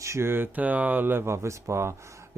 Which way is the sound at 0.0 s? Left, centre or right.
Right.